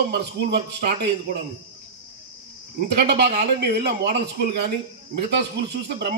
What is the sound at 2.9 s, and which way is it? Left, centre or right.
A man's voice, right.